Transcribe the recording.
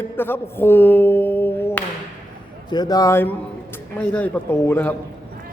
นะครับโอ้โห เสียดาย ไม่ได้ประตูนะครับ